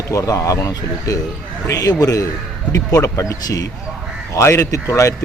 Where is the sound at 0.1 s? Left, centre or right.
Left.